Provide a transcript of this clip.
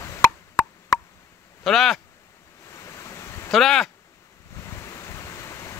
トラトラ。